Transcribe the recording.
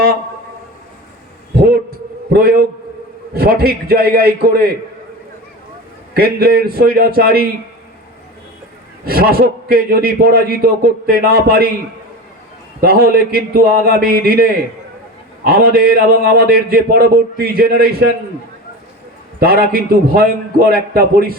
Vote প্রয়োগ সঠিক জায়গায় করে কেন্দ্রের স্বৈরাচারী শাসককে যদি পরাজিত করতে না পারি, তাহলে কিন্তু আগামী দিনে আমাদের এবং আমাদের যে পরবর্তী জেনারেশন, তারা কিন্তু ভয়ঙ্কর একটা পরিস্থিতি।